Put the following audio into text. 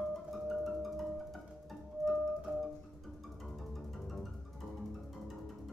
(no speech)